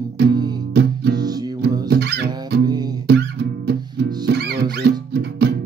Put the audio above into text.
She was happy. She was.